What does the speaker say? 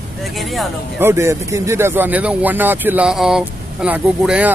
သခင်ဖြစ်အောင်လုပ်ပြ ဟုတ်တယ်သခင်ဖြစ်တယ်ဆိုတာအနည်းဆုံးဝဏ္ဏဖြစ်လာအောင်ဟလာကိုကိုယ်တိုင်က။